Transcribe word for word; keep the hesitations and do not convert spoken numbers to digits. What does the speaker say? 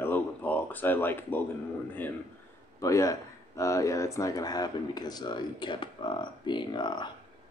Logan Paul, because I like Logan more than him. But yeah, uh, yeah, that's not gonna happen because uh, he kept uh, being uh,